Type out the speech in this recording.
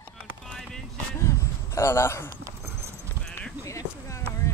About 5 inches. I don't know. Better. Wait, I forgot already.